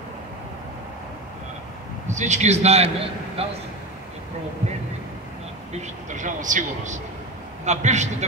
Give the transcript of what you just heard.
Всички знаеме, ДАНС е правоприемник на бившата държавна сигурност. На бившата.